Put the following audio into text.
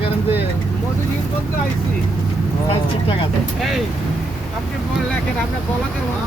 করেন যে মতিঝিল পর্যন্ত আইছি। সাইজ ঠিকঠাক আছে। এই আপনি বল লেখেন, আপনার বলাতে।